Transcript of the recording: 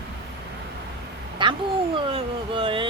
남봉을.